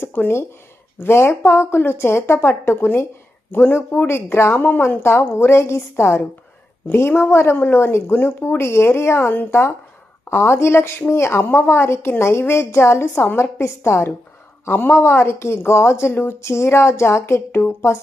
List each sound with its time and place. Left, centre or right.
0.0 s a woman's voice: left